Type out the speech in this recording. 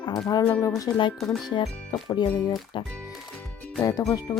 আর ভালো লাগলে অবশ্যই like, comment, share তো করিয়া যাইও একটা। তো এত কষ্ট।